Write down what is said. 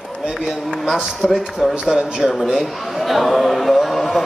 Maybe in Maastricht, or is that in Germany? Oh, no.